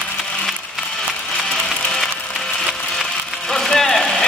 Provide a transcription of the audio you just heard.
そして。